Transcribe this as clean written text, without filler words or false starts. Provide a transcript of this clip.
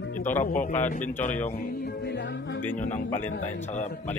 Ito raw po ka-adventure yung venue ng Valentine sa.